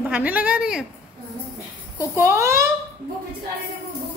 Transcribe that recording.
बहाने लगा रही है कोको। वो पिचकारी।